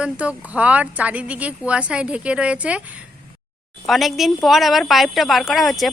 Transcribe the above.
তো ঘর চারিদিকে কুয়াশায় ঢেকে রয়েছে। অনেকদিন পর আবার পাইপটা বার করা হচ্ছে।